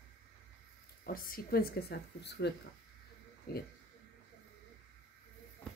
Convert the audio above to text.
और सीक्वेंस के साथ खूबसूरत काम। ये।